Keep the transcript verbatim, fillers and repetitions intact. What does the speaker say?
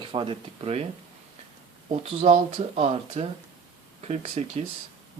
İfade ettik burayı. otuz altı artı kırk sekiz.